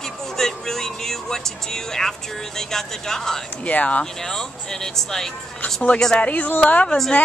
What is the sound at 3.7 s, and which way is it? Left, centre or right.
Speech, left.